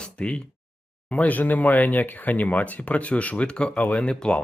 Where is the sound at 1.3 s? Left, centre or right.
Left.